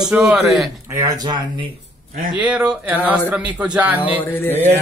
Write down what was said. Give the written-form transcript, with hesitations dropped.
E a Gianni. Piero e al nostro amico Gianni. Ciao, arrivederci.